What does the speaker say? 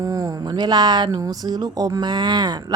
เหมือนเวลาหนูซื้อลูกอมมา